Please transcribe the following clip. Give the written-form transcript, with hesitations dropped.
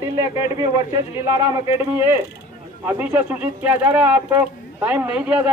Academy versus Lilaram academy है। अभी से सूचित किया जा रहा है, आपको टाइम नहीं दिया जा।